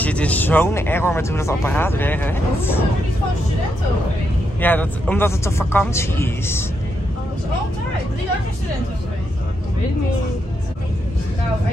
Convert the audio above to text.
Zit in zo'n error met hoe dat apparaat werkt. Niet gewoon studenten OV? Ja, omdat het toch vakantie is. Dat is altijd. 3 jaar geen studenten OV. Weet ik niet. Nou,